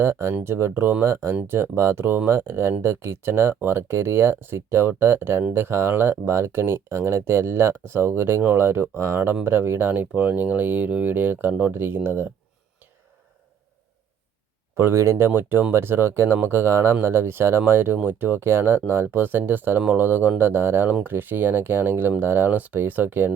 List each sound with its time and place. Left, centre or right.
0.0 s speech: right
14.8 s speech: right